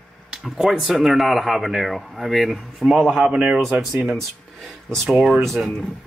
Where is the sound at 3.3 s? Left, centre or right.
Right.